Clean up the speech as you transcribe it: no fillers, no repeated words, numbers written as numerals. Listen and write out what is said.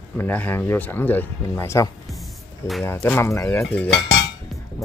Mình đã hàng vô sẵn vậy, mình mài xong. Thì cái mâm này thì.